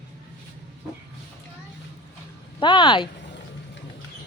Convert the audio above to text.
তাই।